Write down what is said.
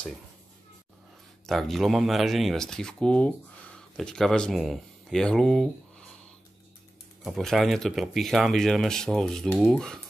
Tak, dílo mám naražený ve střívku, teďka vezmu jehlu a pořádně to propíchám, vyženeme z toho vzduch.